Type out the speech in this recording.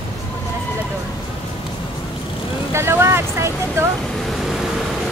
Punta na sila doon. Yung dalawa, excited oh.